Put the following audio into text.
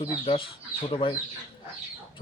সুজিত দাস, ছোট ভাই।